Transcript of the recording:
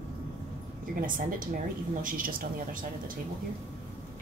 You're going to send it to Mary even though she's just on the other side of the table here?